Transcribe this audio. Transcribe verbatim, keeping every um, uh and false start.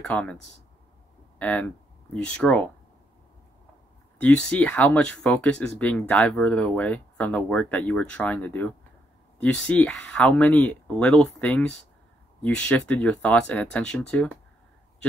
Comments and you scroll. Do you see how much focus is being diverted away from the work that you were trying to do? Do you see how many little things you shifted your thoughts and attention to?